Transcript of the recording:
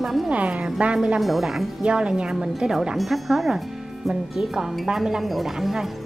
Mắm là 35 độ đạm, do là nhà mình cái độ đạm thấp hết rồi, mình chỉ còn 35 độ đạm thôi.